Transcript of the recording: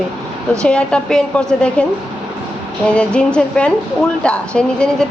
তো সে একটা প্যান্ট পরছে, দেখেন এই যে জিন্সের প্যান্ট উল্টা, সে নিজে নিজে।